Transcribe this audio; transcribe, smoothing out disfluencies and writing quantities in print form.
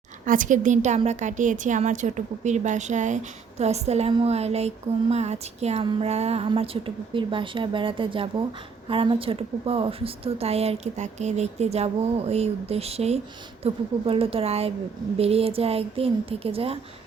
আজকের দিনটা আমরা কাটিয়েছি আমার ছোট পুপির বাসায়। তো আসসালামু আলাইকুম, আজকে আমরা আমার ছোট পুপির বাসায় বেড়াতে যাব। আর আমার ছোট পুপা অসুস্থ, তাই আর কি তাকে দেখতে যাব ওই উদ্দেশ্যেই। তো পুপু বললো তোরা আয়, বেরিয়ে যা, একদিন থেকে যা।